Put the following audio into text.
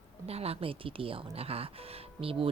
น่ารักเลยทีเดียวนะคะ มีบู